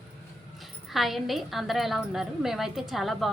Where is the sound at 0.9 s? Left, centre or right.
Centre.